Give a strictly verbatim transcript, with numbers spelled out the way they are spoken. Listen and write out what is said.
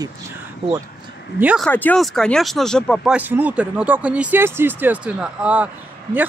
Вот. Мне хотелось, конечно же, попасть внутрь, но только не сесть, естественно, а мне